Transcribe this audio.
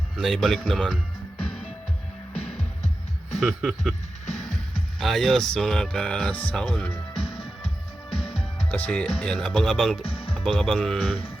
Naibalik naman. Ayos, mga ka-sound. Kasi yan, abang-abang, abang-abang.